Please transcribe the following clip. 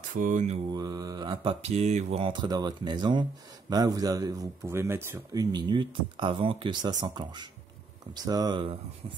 Ou un papier, vous rentrez dans votre maison, ben vous pouvez mettre sur une minute avant que ça s'enclenche. Comme ça,